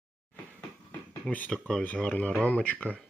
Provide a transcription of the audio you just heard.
Ось така ось гарна рамочка.